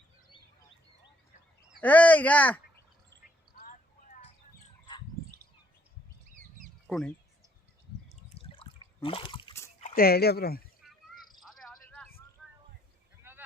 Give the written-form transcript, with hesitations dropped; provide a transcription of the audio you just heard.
એ રા. કોણ? તે હેડે.